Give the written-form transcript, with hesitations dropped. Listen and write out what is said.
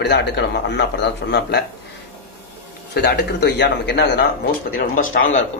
இப்படி தான் அடுக்கணுமா அண்ணா அப்புறம் தான் சொன்னாப்ல. ஸோ இதை அடுக்கிறது ஐயா நமக்கு என்ன ஆகுதுன்னா மவுஸ் பார்த்தீங்கன்னா ரொம்ப ஸ்ட்ராங்காக இருக்கும்.